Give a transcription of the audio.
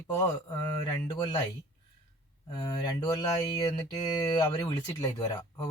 ഇപ്പോൾ 2 കൊല്ലമായി, 2 കൊല്ലമായി. എന്നിട്ട് അവർ വിളിച്ചിട്ടില്ല ഇതുവരെ. അപ്പോൾ.